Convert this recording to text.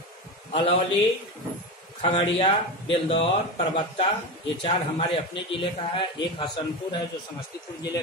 अलौली, खगड़िया, बेलदौर, परबत्ता, ये 4 हमारे अपने जिले का है। एक हसनपुर है जो समस्तीपुर जिले